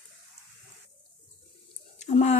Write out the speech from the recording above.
A máa.